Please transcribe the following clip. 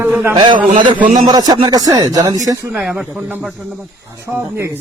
হ্যাঁ, ওনাদের phone number আছে আপনার কাছে জানা দিছে? কিছু নাই, আমার phone number tone number সব নিয়ে গেছে।